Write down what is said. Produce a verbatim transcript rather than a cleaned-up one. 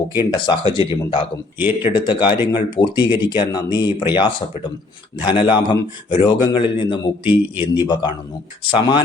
പോകേണ്ട സാഹചര്യമുണ്ടാകും. ഏറ്റെടുത്ത കാര്യങ്ങൾ പൂർത്തീകരിക്കാൻ നന്നേ പ്രയാസപ്പെടും. ധനലാഭം, രോഗങ്ങളിൽ നിന്ന് മുക്തി എന്നിവ കാണുന്നു. സമാന.